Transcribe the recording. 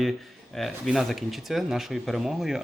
Війна закінчиться нашою перемогою.